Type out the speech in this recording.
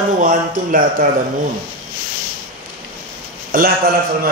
व अंतुम ला तअलमून। अल्लाह ताला फरमा।